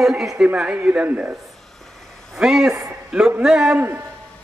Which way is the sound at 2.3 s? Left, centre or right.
Centre.